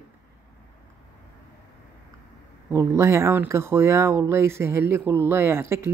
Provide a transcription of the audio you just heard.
والله يعاونك أخويا، والله يسهل لك، والله يعطيك.